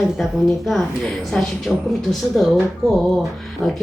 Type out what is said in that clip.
이다 보니까 사실 조금 두서도 없고.